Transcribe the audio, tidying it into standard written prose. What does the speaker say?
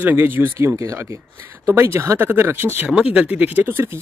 Language use की उनके आगे। तो भाई जहाँ तक अगर रक्षित शर्मा की गलती देखी जाए तो सिर्फ।